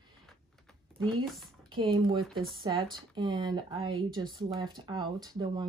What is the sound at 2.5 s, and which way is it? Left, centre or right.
Speech, centre.